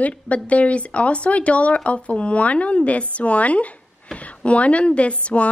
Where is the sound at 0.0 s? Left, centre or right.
Left.